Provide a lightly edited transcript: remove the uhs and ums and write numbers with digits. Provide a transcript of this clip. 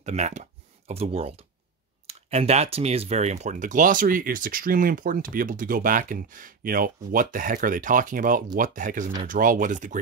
The map of the world. And that to me is very important. The glossary is extremely important to be able to go back and, you know, what the heck are they talking about? What the heck is a Myrddraal? What is the Great